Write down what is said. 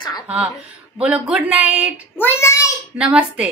हाँ, बोलो good night. Good night. नमस्ते।